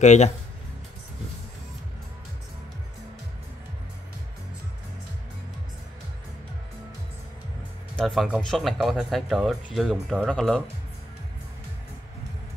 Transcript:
Nha. Đây, phần công suất này các bạn có thể thấy trở sử dụng trở rất là lớn.